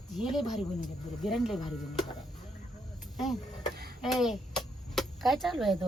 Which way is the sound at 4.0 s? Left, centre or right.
Centre.